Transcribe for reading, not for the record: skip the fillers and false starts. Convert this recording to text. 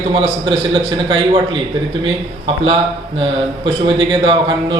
तुम्हाला सदृश लक्षणं काही वाटली तरी तुम्ही आपला पशुवैद्यकीय दवाखाना.